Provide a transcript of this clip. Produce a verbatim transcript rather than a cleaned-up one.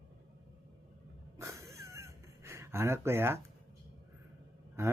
안 할 거야? 안